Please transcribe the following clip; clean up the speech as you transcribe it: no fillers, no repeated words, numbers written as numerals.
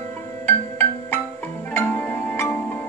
(no speech)